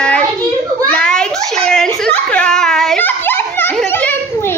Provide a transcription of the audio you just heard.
Like, share, and subscribe. Ay, not yet.